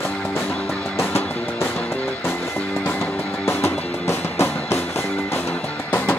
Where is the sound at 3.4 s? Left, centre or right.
Left.